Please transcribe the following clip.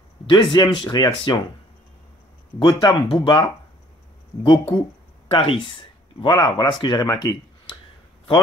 Deuxième réaction. Gotham Booba, Goku Kaaris. Voilà ce que j'ai remarqué.